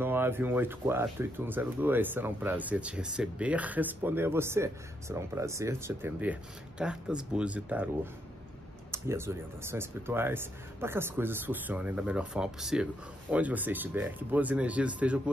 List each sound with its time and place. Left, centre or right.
0.0 s speech: centre